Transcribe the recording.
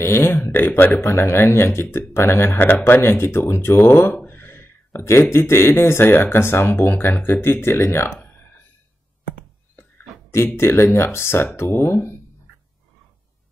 Daripada pandangan hadapan yang kita uncur. Okey, titik ini saya akan sambungkan ke titik lenyap. Titik lenyap 1.